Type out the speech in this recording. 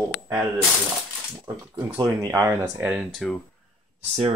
Additives, including the iron that's added into cereal.